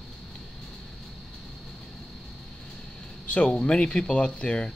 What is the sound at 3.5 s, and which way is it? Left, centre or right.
Speech, centre.